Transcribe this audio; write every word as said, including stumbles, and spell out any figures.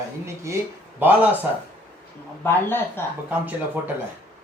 இன்னைக்கு Bala sir. Bala sir. இப்போ காமிச்சல ஃபோட்டோவில்.